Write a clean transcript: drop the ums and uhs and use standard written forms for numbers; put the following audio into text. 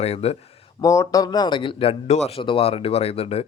പറയുന്നത്. മോട്ടറിനാണെങ്കിൽ 2 വർഷത്തെ വാറണ്ടി പറയുന്നുണ്ട്.